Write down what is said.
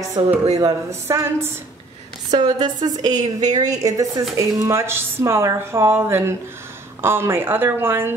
Absolutely love the scent. So this is a much smaller haul than all my other ones.